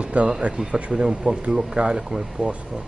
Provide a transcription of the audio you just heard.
Ecco, vi faccio vedere un po' anche il locale, come il posto.